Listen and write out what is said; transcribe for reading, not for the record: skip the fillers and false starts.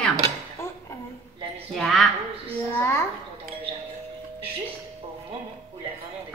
Dạ. Dạ.